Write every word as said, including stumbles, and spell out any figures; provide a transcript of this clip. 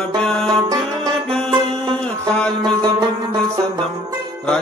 بیا بیا بیا خال مې زرغون دی صنم.